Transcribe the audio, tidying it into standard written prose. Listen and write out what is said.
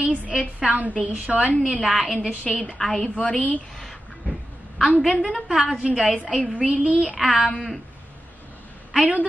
Face It Foundation nila in the shade Ivory. Ang ganda ng packaging, guys. I know the